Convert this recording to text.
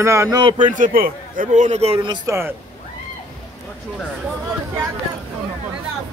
No, no principle. Everyone go to the style.